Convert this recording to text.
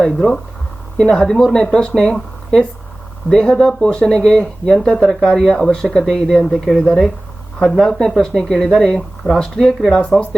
ಇದ್ರು. ಇನ್ನು 13ನೇ ಪ್ರಶ್ನೆ, ಎಸ್, ದೇಹದ ಪೋಷಣೆಗೆ ಎಂಥ ತರಕಾರಿಯ ಅವಶ್ಯಕತೆ ಇದೆ ಅಂತ ಕೇಳಿದ್ದಾರೆ. 14ನೇ ಪ್ರಶ್ನೆ ಕೇಳಿದರೆ, ರಾಷ್ಟ್ರೀಯ ಕ್ರೀಡಾ ಸಂಸ್ಥೆ.